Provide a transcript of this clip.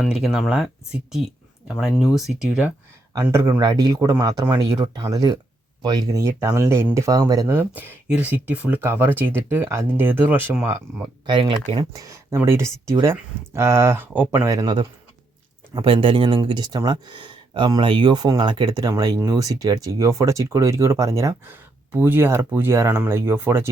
വന്നിരിക്കുന്ന നമ്മളെ സിറ്റി, നമ്മളെ ന്യൂ സിറ്റിയുടെ അണ്ടർഗ്രൗണ്ട് അടിയിൽ കൂടെ മാത്രമാണ് ഈ ഒരു ടണൽ പോയിരിക്കുന്നത്. ഈ ടണലിന്റെ എൻഡ് ഭാഗം വരുന്നത് ഈ ഒരു city full cover ചെയ്തിട്ട് അതിന്റെ എതിർവശം കാര്യങ്ങളൊക്കെയാണ് നമ്മുടെ ഈ ഒരു സിറ്റിയുടെ ഓപ്പൺ വരുന്നത്. അപ്പോൾ എന്തായാലും ഞാൻ നിങ്ങൾക്ക് ജസ്റ്റ് നമ്മളെ UFO കണക്കെടുത്തിട്ട് നമ്മളെ ന്യൂ സിറ്റി അടിച്ച് UFOയുടെ ചീറ്റ് കോഡ് ഒരിക്കൽ കൂടെ പറഞ്ഞുതരാം. 0606 നമ്മളെ UFOയുടെ.